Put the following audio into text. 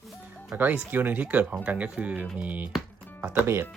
แล้วก็อีก skill หนึ่งที่เกิดพร้อมกันก็คือมี Blaster Blade